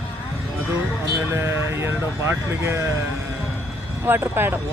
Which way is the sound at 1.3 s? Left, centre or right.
Right.